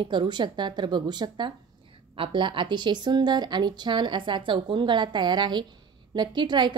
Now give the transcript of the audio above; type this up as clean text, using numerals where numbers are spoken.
करू शकता. तर बघू शकता, आपला अतिशय सुंदर आणि छान असा चौकोन गळा तयार आहे. नक्की ट्राय.